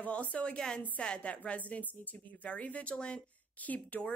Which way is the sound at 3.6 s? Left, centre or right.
Left.